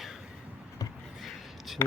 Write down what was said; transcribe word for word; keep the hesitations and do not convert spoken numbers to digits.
Ціна.